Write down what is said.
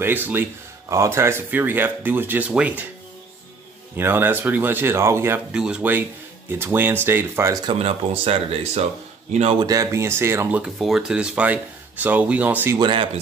Basically, all Tyson Fury have to do is just wait. You know, that's pretty much it. All we have to do is wait. It's Wednesday. The fight is coming up on Saturday. So, you know, with that being said, I'm looking forward to this fight. So we going to see what happens.